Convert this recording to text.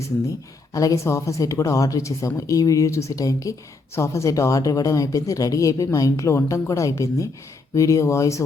అలాగే sofa set కూడా order ఇచ్చేసాము. ఈ వీడియో చూసే టైంకి sofa set order ఇవ్వడం అయిపోయింది, రెడీ అయిపోయి మా ఇంట్లో ఉండటం కూడా అయిపోయింది. Video voice.